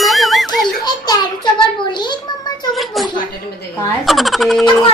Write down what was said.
सोबत खेळली, एक डॅडी सोबत बोलली, एक मम्मा सोबत बोलली. काय सांगते?